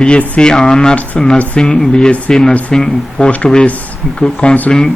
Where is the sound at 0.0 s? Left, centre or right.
Centre.